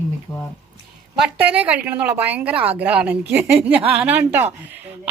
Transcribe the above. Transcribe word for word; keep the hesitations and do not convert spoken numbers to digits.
മിക്കവാറും. വട്ടയില കഴിക്കണം എന്നുള്ള ഭയങ്കര ആഗ്രഹമാണ് എനിക്ക്. ഞാനാണ് കേട്ടോ.